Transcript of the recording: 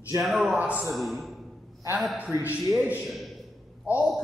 Generosity, and appreciation. All